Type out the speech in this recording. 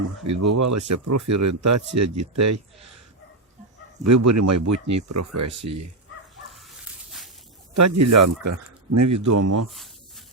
Відбувалася профорієнтація дітей в виборі майбутньої професії. Та ділянка невідомо.